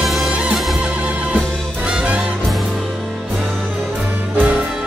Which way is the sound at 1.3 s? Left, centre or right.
Centre.